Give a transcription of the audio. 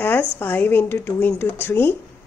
As 5 into 2 into 3.